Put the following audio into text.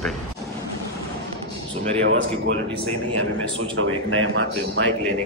सो मेरी आवाज़ की क्वालिटी सही नहीं है। अभी मैं सोच रहा हूँ एक नया माइक लेने।